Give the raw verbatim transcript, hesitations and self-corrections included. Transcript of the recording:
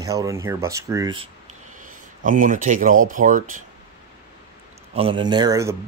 Held in here by screws. I'm gonna take it all apart. I'm gonna narrow the